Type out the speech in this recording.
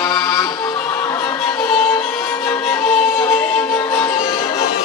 (no speech)